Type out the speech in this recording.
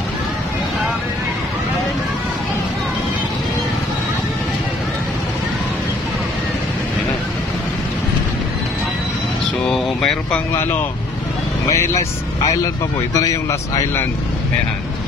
Ayan. So, mayroon pang ano, may last island pa po. Ito na yung last island. Ayan.